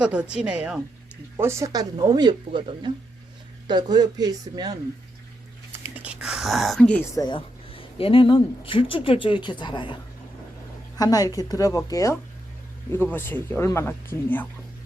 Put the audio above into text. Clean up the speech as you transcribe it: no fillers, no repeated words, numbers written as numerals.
더 진해요. 꽃 색깔이 너무 예쁘거든요. 또 그 옆에 있으면 이렇게 큰 게 있어요. 얘네는 길쭉길쭉 이렇게 자라요. 하나 이렇게 들어볼게요. 이거 보세요. 이게 얼마나 기냐고.